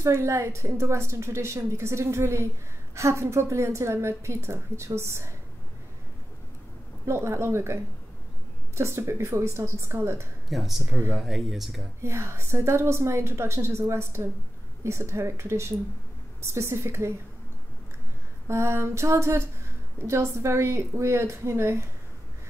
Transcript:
Very late in the Western tradition because it didn't really happen properly until I met Peter, which was not that long ago, just a bit before we started Scarlet. Yeah, so probably about 8 years ago. Yeah, so that was my introduction to the Western esoteric tradition specifically. Childhood, just very weird, you know.